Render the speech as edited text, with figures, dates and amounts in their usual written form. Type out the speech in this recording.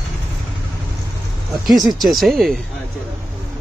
Keys ఇచ్చేసి.